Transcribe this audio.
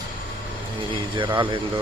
ఈ జ్వరాలు ఏందో.